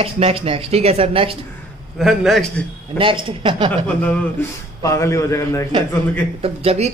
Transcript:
Next next next, ठीक है sir, next. Next. Next. बंदा तो पागल ही हो जाएगा नेक्स्ट नेक्स्ट सुन के। तो जब ही।